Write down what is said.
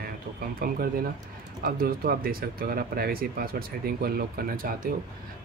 तो कंफर्म कर देना। अब दोस्तों आप देख सकते हो, अगर आप privacy password setting को अनलॉक करना चाहते हो।